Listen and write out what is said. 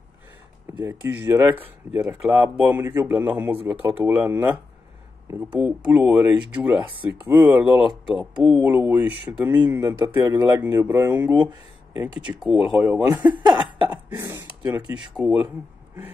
Ugye kisgyerek, gyerek lábbal, mondjuk jobb lenne, ha mozgatható lenne. Meg a pulóvere is Jurassic World, alatta a póló is, de minden, tehát tényleg ez a legnagyobb rajongó. Ilyen kicsi Cole haja van. Jön a kis Cole.